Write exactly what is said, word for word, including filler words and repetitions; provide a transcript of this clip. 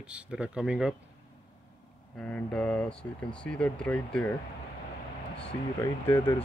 That are coming up, and uh, so you can see that right there. See right there, there is.